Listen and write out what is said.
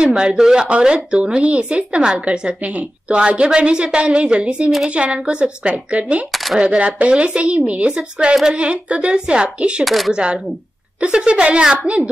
मर्द हो या औरत दोनों ही इसे इस्तेमाल कर सकते हैं। तो आगे बढ़ने से पहले जल्दी से मेरे चैनल को सब्सक्राइब कर दें और अगर आप पहले से ही मेरे सब्सक्राइबर हैं तो दिल से आपकी शुक्रगुजार हूँ। तो सबसे पहले आपने